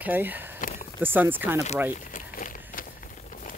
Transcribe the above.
Okay, the sun's kind of bright.